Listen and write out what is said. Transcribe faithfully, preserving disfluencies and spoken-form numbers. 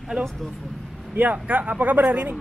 Halo. Ya, Kak, apa kabar hari ini?